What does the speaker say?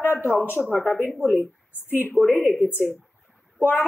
ধ্বংস ঘটাবেন বলে স্থির করে রেখেছে।